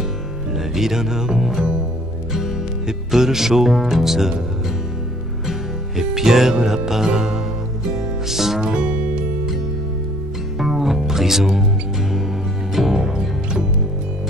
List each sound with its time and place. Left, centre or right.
0.7 s speech: centre
5.5 s music: centre
8.5 s music: right
10.6 s music: centre
12.7 s music: centre